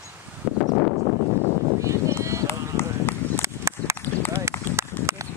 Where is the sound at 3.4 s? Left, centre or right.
Right.